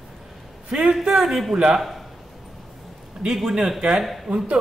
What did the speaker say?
Filter ni pula digunakan untuk